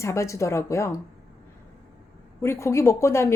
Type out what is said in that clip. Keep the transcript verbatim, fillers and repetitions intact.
잡아주더라고요. 우리 고기 먹고 나면.